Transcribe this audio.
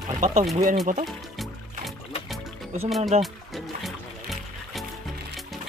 Ang pataw, buhian mo pataw? Unsa man ang da?